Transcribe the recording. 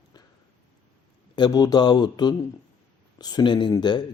Ebu Davud'un Süneninde.